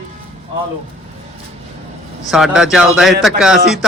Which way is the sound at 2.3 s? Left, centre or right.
Centre.